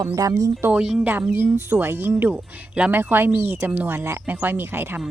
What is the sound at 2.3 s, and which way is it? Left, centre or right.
Speech, right.